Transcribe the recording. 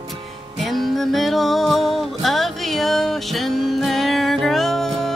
In the middle of the ocean there grows.